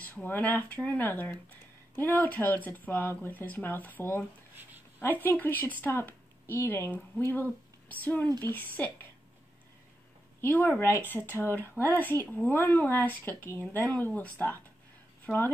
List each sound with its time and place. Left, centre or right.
0.0 s speech: left
5.0 s speech: left
10.4 s speech: left